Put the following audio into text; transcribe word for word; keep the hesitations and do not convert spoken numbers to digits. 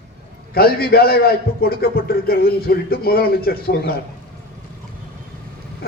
கல்வி வேலைவாய்ப்பு கொடுக்கப்பட்டிருக்கிறதுன்னு சொல்லிட்டு முதலமைச்சர் சொல்றார்.